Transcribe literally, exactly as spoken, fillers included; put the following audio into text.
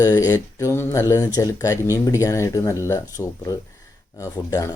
ഏറ്റവും നല്ലതെന്ന് വെച്ചാൽ കരിമീൻ പിടിക്കാനായിട്ട് നല്ല സൂപ്പർ ഫുഡാണ്.